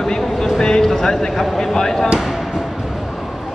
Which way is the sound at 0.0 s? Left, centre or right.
Centre.